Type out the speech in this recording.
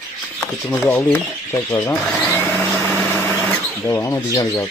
Kutumuzu alayım. Tekrardan devam edeceğiz.